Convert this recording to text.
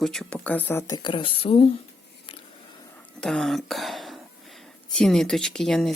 Хочу показати красу. Так, ці ниточки я не